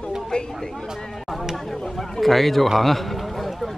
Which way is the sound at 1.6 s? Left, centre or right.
Centre.